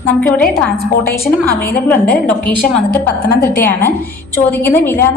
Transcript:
നമുക്കിവിടെ ട്രാൻസ്പോർട്ടേഷനും അവൈലബിൾ ഉണ്ട്. ലൊക്കേഷൻ വന്നിട്ട് പത്തനംതിട്ടയാണ്. ചോദിക്കുന്ന വില.